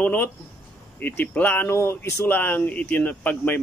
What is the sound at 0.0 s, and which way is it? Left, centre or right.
Speech, left.